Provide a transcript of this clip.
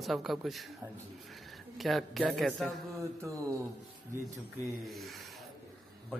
साहब का कुछ? हाँ जी। क्या क्या कहते हैं? सब तो ये चूंकि।